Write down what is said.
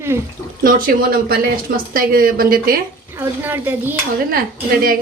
ನೋಡಿ ಶಿಮು, ನಮ್ಮ ಪಲ್ಯ ಎಷ್ಟು ಮಸ್ತಾಗಿ ಬಂದೈತಿ. ಹೌದು ನೋಡ್ದದಿ. ಹೌದಿಲ್ಲ? ರೆಡಿ.